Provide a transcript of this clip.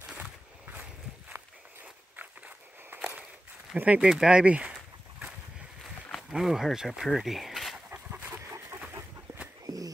I think, big baby. Oh, hers are pretty.